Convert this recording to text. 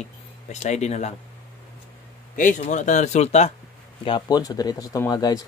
Pa-slide na lang. Okay, so muna ta na resulta gapon. So direta sa itong mga guides.